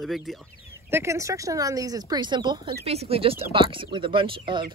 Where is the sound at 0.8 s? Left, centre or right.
Centre.